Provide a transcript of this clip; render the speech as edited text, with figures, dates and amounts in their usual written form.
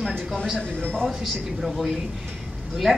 Σημαντικό μέσα από την προώθηση, την προβολή.